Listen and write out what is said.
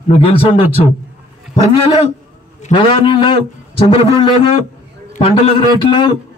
నువ్వు గెలిచి ఉండొచ్చు. పని చేయలేవు, గోదావరి నీళ్ళు లేవు, చింతలపూడి లేదు, పంటలకు రేట్లు లేవు.